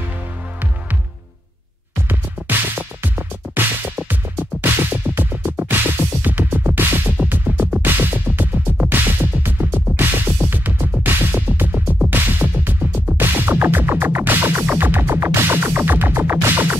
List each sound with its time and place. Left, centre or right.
2.0 s music: right